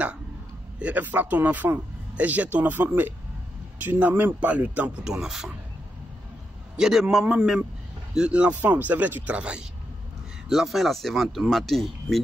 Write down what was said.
Elle frappe ton enfant, elle jette ton enfant, mais tu n'as même pas le temps pour ton enfant. Il y a des mamans même, l'enfant, c'est vrai, tu travailles. L'enfant est la servante, matin, midi.